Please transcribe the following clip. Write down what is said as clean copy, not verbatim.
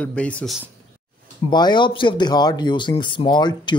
Basis. Biopsy of the heart using small tube.